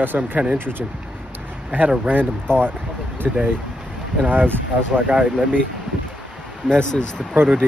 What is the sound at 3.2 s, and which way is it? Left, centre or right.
Speech, centre.